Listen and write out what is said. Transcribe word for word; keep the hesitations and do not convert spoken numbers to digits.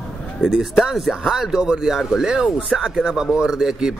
Di distansia haltu over di arko. Leu, sake na fabor di ekipo.